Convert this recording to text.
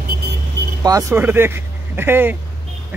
Password देख. हे.